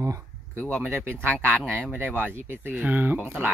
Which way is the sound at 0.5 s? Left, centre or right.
Centre.